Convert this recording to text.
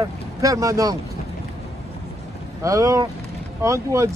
Permanente. Alors, on doit